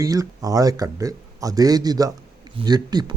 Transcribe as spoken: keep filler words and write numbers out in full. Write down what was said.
ആളെ കണ്ട് അതേജിത ഞെട്ടിപ്പോയി.